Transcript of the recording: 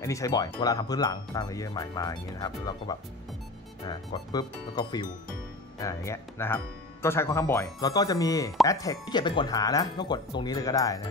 อันนี้ใช้บ่อย เวลาทำพื้นหลังตั้ง layer ใหม่มาอย่างนี้นะครับ แล้วเราก็แบบ กดปุ๊บ แล้วก็ fill อย่างเงี้ยนะครับ ก็ใช้ค่อนข้างบ่อย แล้วก็จะมี add text ที่เก็บไปกดหานะต้องกดตรงนี้เลยก็ได้นะ